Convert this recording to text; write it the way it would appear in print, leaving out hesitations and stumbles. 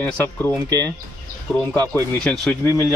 सब क्रोम के हैं। क्रोम का आपको इग्निशन स्विच भी मिल।